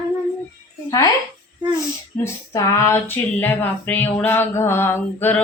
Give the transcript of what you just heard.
हाय, नुसता चिडलाय. बापरे, एवढा गरम.